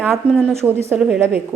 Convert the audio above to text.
ಆತ್ಮನನ್ನು ಶೋಧಿಸಲು ಹೇಳಬೇಕು.